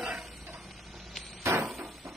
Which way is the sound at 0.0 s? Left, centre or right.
Centre.